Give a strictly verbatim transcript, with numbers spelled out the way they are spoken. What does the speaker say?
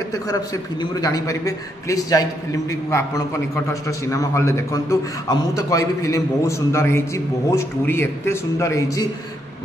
କେତେ ଖରାପ ସେ ଫିଲ୍ମରୁ ଜାଣିପାରିବେ। ପ୍ଲିଜ୍ ଯାଇକି ଫିଲ୍ମଟିକୁ ଆପଣଙ୍କ ନିକଟସ୍ଥ ସିନେମା ହଲ୍ରେ ଦେଖନ୍ତୁ। ଆଉ ମୁଁ ତ କହିବି ଫିଲ୍ମ ବହୁତ ସୁନ୍ଦର ହେଇଛି, ବହୁତ ଷ୍ଟୋରି ଏତେ ସୁନ୍ଦର ହେଇଛି।